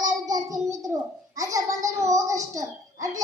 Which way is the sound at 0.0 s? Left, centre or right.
Right.